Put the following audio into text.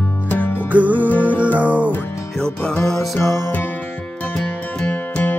Well, good Lord, help us all.